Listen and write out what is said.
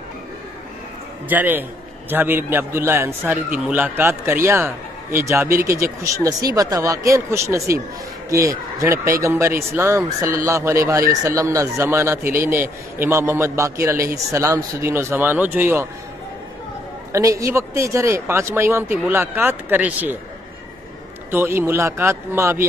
જ્યારે Jaber ઇબ્ને Abdullah અંસારીથી મુલાકાત કર્યા, એ જાબીર કે જે ખુશનસીબ હતા, વાકયન ખુશનસીબ, કે જેણે પૈગંબર ઇસ્લામ સલ્લલ્લાહુ અલૈહિ વસલ્લમના જમાનાથી લઈને ઇમામ મોહમ્મદ બાકીર અલૈહિ સલામ સુધીનો જમાનો જોયો. અને એ વખતે જ્યારે પાંચમા ઇમામથી મુલાકાત કરે છે તો એ મુલાકાતમાં બી